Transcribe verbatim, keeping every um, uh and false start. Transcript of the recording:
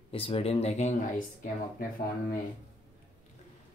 इस वीडियो में देखेंगे गाइस कि हम अपने फ़ोन में।